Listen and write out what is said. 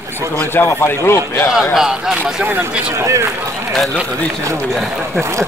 Se cominciamo a fare i gruppi, Calma, calma, siamo in anticipo. Lo dice lui.